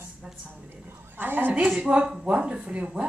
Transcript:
That's how we did it. And this worked wonderfully well.